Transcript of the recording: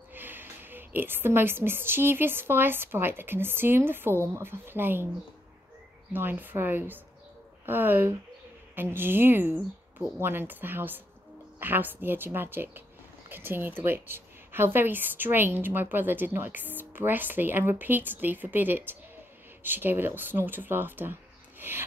It's the most mischievous fire sprite that can assume the form of a flame. Nine froze. Oh, and you brought one into the house at the edge of magic, continued the witch. How very strange my brother did not expressly and repeatedly forbid it. She gave a little snort of laughter.